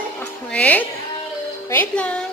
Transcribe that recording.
Wait. Wait lang.